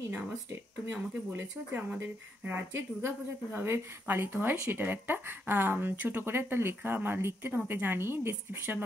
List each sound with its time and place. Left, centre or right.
0.1 s speech: right